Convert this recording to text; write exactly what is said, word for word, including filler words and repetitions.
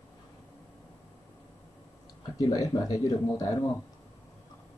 Q lờ ét mà thì chưa được mô tả đúng không?